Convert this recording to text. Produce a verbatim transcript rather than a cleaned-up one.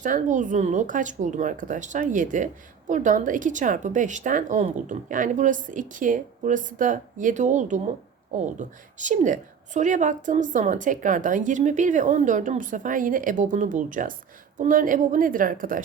Bu uzunluğu kaç buldum arkadaşlar? yedi. Buradan da iki çarpı beşten on buldum. Yani burası iki, burası da yedi oldu mu? Oldu. Şimdi soruya baktığımız zaman tekrardan yirmi bir ve on dördün bu sefer yine E B O B'unu bulacağız. Bunların E B O B'u nedir arkadaşlar?